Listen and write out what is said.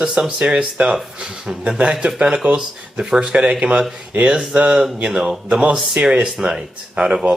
Is some serious stuff. The Knight of Pentacles, the first card that came out, is the, you know, the most serious knight out of all.